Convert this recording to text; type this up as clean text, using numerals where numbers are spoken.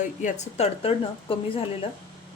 याचं तडतडणं कमी झालेलं.